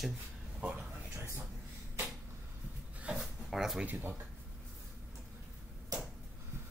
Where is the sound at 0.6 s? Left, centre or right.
Right.